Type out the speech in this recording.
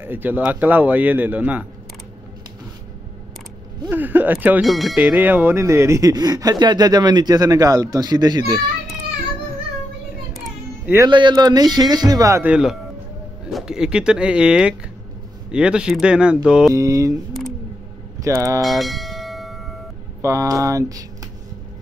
चलो अकला हुआ, ये ले लो ना। अच्छा, वो जो बटेरे हैं वो नहीं ले रही। अच्छा, मैं नीचे से निकालता हूँ सीधे सीधे। ये लो, ये लो, नहीं सीधे सीधी बात है, ये लो। कितने? एक, ये तो सीधे है ना, 2 3 4 5।